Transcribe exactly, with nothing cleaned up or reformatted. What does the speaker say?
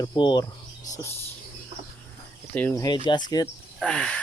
Four. Sus. Ito yung head gasket. Ah.